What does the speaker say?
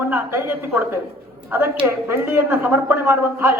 ಕೈಗೆತ್ತಿಕೊಳ್ತೇವೆ. ಅದಕ್ಕೆ ಬೆಳ್ಳಿಯನ್ನು ಸಮರ್ಪಣೆ ಮಾಡುವಂತಹ.